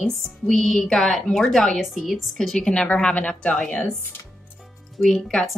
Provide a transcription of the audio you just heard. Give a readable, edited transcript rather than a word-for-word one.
We got more dahlia seeds because you can never have enough dahlias. We got some